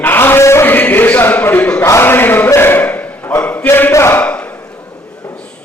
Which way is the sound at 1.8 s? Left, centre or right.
Left.